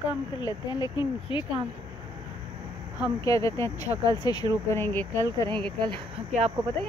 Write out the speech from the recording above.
काम कर लेते हैं, लेकिन ये काम हम कह देते हैं अच्छा कल से शुरू करेंगे, कल करेंगे, कल। क्या आपको पता है?